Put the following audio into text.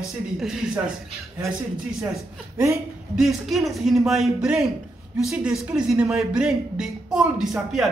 I said, Jesus. I said, Jesus. Eh? The skills in my brain. You see the skills in my brain, they all disappeared.